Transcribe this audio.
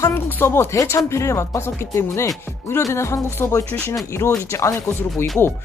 한국 서버 대참패를 맛봤었기 때문에 우려되는 한국 서버의 출시는 이루어지지 않을 것으로 보이고,